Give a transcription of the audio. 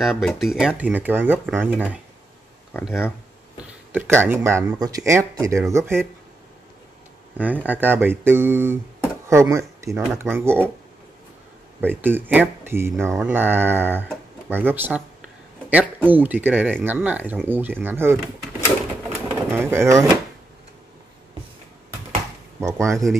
AK74S thì là cái bản gấp của nó như này, các bạn thấy không? Tất cả những bản mà có chữ S thì đều là gấp hết. Đấy, AK74 0 ấy thì nó là cái bản gỗ, 74S thì nó là bản gấp sắt, SU thì cái này lại ngắn lại, dòng U sẽ ngắn hơn. Đấy, vậy thôi. Bỏ qua thư đi.